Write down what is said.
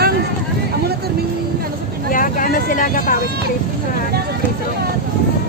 Amo na terming ano sa Yeah, gaano sila gapawis sa free throw.